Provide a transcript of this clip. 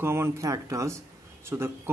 Common factors. So the